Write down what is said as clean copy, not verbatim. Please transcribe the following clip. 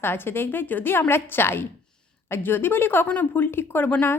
আছে দেখবে, যদি আমরা চাই। আর যদি বলি কখনো ভুল ঠিক করব না।